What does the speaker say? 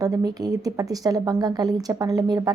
మీ కీర్తి ప్రతిష్టలు భంగం కలిగించే పనులు మీరు.